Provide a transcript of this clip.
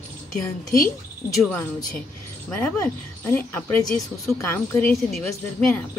ધ્યાનથી જોવાનું છે, બરાબર? અને આપણે જે શું શું કામ કરીએ છીએ દિવસ દરમિયાન.